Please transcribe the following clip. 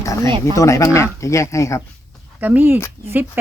ตัดให้มีตัวไหนบ้างแม่จะแยกให้ครับ ก็มี